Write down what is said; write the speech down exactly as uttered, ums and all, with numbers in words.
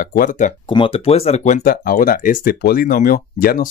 Cuarta. Como te puedes dar cuenta, ahora este polinomio ya no